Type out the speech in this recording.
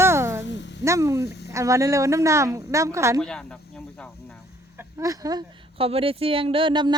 น้ำอันว่าเร็วๆน้ำน้ำน้ำขัน บ่ย่านดอกยังบ่เช้าหนาว ขอบ่ได้เสียงเด้อน้ำ